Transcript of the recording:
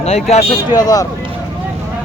নাইকা 68,000।